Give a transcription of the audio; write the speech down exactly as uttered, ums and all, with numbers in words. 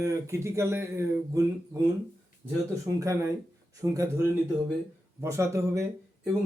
ক্রিটিক্যালে গুণ গুণ যেহেতু সংখ্যা নাই, সংখ্যা ধরে নিতে হবে, বসাতে হবে এবং।